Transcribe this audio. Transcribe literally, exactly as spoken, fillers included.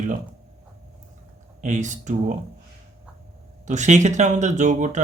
H two ও। তো সেই ক্ষেত্রে আমাদের যৌগটা।